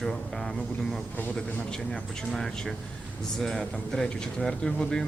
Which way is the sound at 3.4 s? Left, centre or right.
Centre.